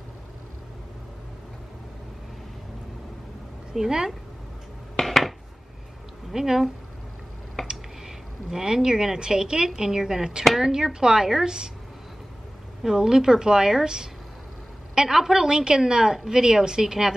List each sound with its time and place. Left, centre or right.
3.7 s a woman's voice: centre
4.9 s dishes: centre
6.3 s a woman's voice: centre
7.6 s a sound: centre
9.7 s a woman's voice: centre
12.8 s a woman's voice: centre